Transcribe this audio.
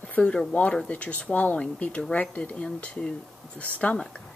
food or water that you're swallowing be directed into the stomach.